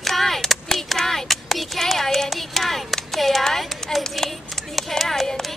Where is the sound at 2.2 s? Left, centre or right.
Centre.